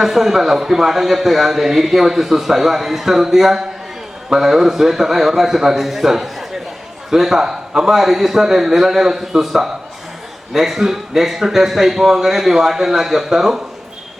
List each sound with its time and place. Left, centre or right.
0.0 s a man's voice: centre